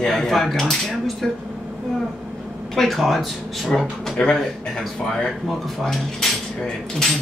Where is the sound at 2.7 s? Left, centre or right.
Centre.